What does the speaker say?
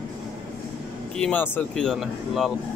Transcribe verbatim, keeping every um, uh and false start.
কি মাছের কি জানে, লাল।